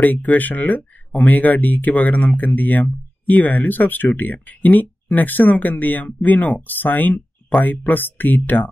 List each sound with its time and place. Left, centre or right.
0.0 s speech: left